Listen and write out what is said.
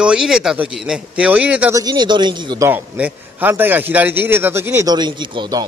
を入れた時ね、手を入れた時にドルフィンキックドン。ね。反対側左手入れた時にドルフィンキックをドン。